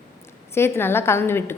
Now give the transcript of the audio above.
சேர்த்து நல்லா கலந்து விட்டு.